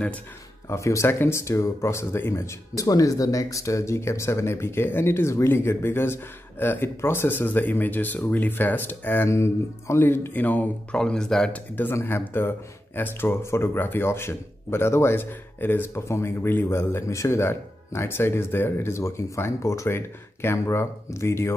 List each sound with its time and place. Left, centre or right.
0.7 s speech: left
9.3 s speech: left
11.0 s speech: centre
11.5 s speech: left